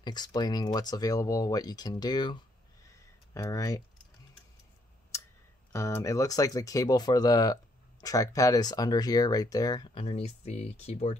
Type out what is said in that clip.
Explaining what's available, what you can do. All right. It looks like the cable for the trackpad is under here, right there, underneath the keyboard.